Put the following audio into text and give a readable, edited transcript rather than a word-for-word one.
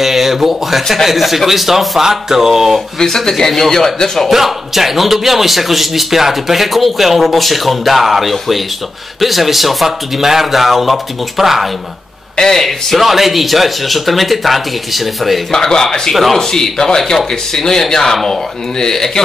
Boh, se questo hanno fatto. Pensate che è il migliore. Adesso. Però, cioè, non dobbiamo essere così disperati, perché comunque è un robot secondario questo. Pensa se avessero fatto di merda un Optimus Prime. Sì. Però lei dice, ce ne sono talmente tanti che chi se ne frega. Ma guarda, sì, però, quello sì, però è chiaro che se noi andiamo, è chiaro.